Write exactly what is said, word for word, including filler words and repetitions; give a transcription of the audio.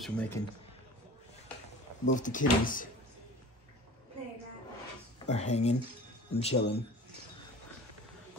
We're making. Both the kitties are hanging and chilling.